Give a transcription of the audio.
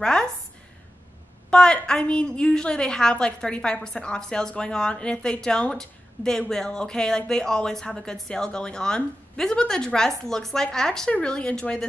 Dress. But I mean, usually they have like 35% off sales going on, and if they don't, they will, okay? Like, they always have a good sale going on. This is what the dress looks like. I actually really enjoy this.